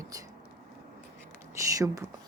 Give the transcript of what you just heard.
Щоб